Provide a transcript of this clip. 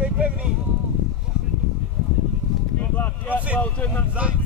Pevný. Good lad, yeah, well done.